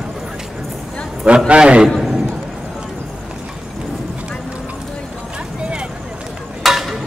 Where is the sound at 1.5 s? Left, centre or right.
Right.